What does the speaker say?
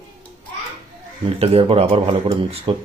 মিল্কটা দেওয়ার পর আবার ভালো করে মিক্স করতে।